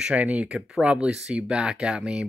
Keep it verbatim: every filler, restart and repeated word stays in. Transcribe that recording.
Shiny, you could probably see back at me.